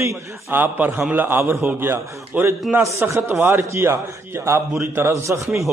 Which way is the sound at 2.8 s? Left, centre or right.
Right.